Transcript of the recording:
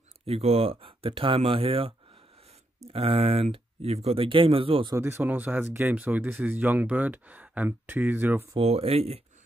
You got the timer here, and you've got the game as well. So this one also has game. So this is Young Bird and 2048.